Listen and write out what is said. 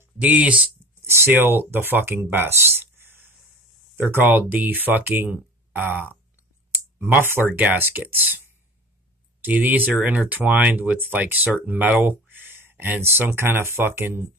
These seal the fucking best. They're called the fucking muffler gaskets. See, these are intertwined with like certain metal and some kind of fucking